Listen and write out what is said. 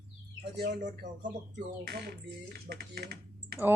เขาเดียวรถเขาบักโจเขาบักดีบักกิน โอ